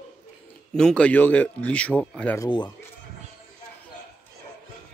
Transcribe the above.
Nunca jogue lixo a la rua.